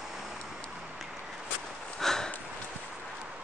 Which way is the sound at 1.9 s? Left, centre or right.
Centre.